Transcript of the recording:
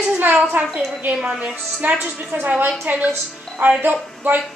This is my all-time favorite game on this. Not just because I like tennis, I don't like